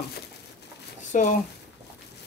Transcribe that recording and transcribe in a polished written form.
So.